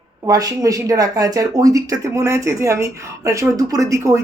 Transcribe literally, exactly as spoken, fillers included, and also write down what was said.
Washing মেশিনটা রাখা আছে। আর ওই দিকটাতে মনে আছে যে আমি অনেক সময় দুপুরের দিকে ওই।